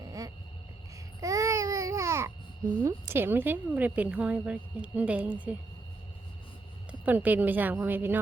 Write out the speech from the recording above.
เอ้ย มันแสบ เสียบไม่ใช่ บ่ได้เป็นฮอย บ่ได้เป็นแดงซื่อ จักเพิ่นเป็นไปสั่งพ่อแม่พี่น้อง